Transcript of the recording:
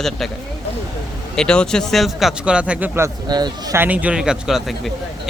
টাকা। এটা হচ্ছে সেলফ কাজ করা থাকবে, প্লাস শাইনিং জরির কাজ করা থাকবে।